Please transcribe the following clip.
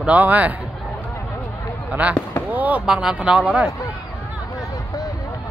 ម្ដងហើយណាអូបាំងដើមថ្នល់បាត់ហើយ។